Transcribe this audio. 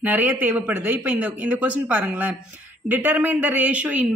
நிறைய தேவைப்படுது. இப்போ இந்த கொஸ்டின் பாருங்களேன். Determine the ratio in